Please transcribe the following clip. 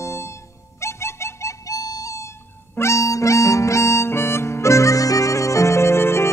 (no speech)